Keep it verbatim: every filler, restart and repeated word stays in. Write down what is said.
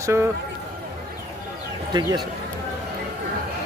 আসো, ঠিক আছে।